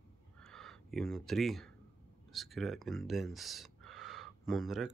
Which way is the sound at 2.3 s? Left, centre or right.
Centre.